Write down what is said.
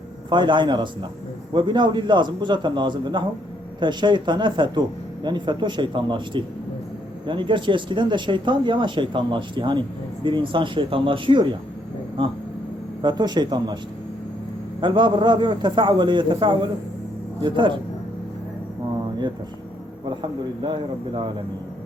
Fail ayn arasında. Ve binâ'u lil lazım. Bu zaten lazımdır. Nahu teşeytane fetu. Yani feto şeytanlaştı. Yani gerçi eskiden de şeytan diye ama şeytanlaştı. Hani bir insan şeytanlaşıyor ya. Ha. Feto şeytanlaştı. El bab-ı rabi'u tefe'vele yetefe'velu. Yeter. Ha, yeter. Velhamdülillahi Rabbil alemin.